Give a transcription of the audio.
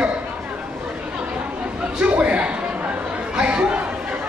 Sức khỏe, hạnh phúc.